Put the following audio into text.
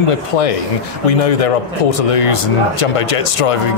We're playing, we know there are portaloos and jumbo jets driving